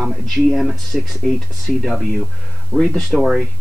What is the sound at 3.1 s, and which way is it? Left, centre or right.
Speech, centre.